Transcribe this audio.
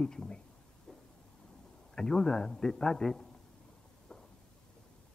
Teaching me. And you'll learn bit by bit.